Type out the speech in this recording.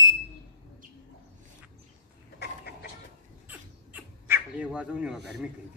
ये वाजवणी हो घर में कहीं।